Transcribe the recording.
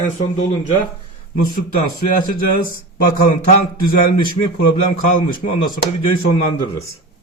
En son dolunca musluktan suyu açacağız. Bakalım tank düzelmiş mi, problem kalmış mı? Ondan sonra videoyu sonlandırırız.